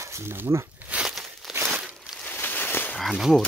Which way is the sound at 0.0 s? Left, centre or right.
Right.